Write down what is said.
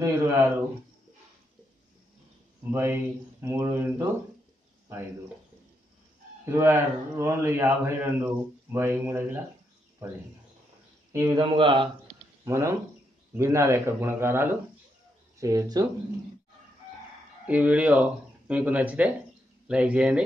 26 by 3 into 5, 26 రెండు 52 by 3 5 15. ఈ విధముగా మనం భిన్నాల యొక్క గుణకారాలు చేయొచ్చు. ఈ వీడియో మీకు నచ్చితే లైక్ చేయండి.